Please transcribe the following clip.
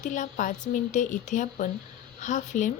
तिला 5 मिनिटे इथे आपण हा फ्लेम.